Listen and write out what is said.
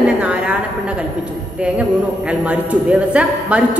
തന്നെ നാരായണപിള്ള കൽപ്പിച്ചു. തേങ്ങ വീണു, അയാൾ മരിച്ചു, ദേവസ്വ മരിച്ചു.